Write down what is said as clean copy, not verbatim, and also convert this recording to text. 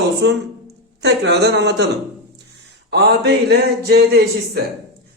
Olsun. Tekrardan anlatalım. AB ile CD eşitse.